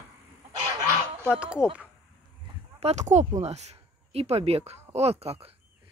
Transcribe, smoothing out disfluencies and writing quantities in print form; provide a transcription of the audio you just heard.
Подкоп. Подкоп у нас. И побег. Вот как.